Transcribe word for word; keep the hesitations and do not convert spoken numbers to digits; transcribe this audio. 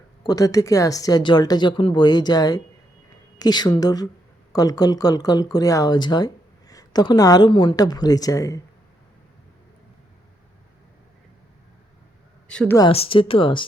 কোথা থেকে আসছে। আর জলটা যখন বয়ে যায় কি সুন্দর কলকল কলকল করে আওয়াজ হয়, তখন আরও মনটা ভরে যায়। শুধু আসছে তো আসছে।